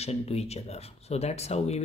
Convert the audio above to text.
To each other. So that's how we